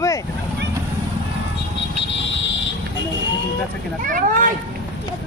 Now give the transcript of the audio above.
মানে বেচা কেনা।